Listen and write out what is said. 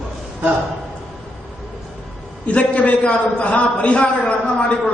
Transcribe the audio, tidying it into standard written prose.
ಇದಕ್ಕೆ ಬೇಕಾದಂತಹ ಪರಿಹಾರಗಳನ್ನು ಮಾಡಿಕೊಳ್ಳ.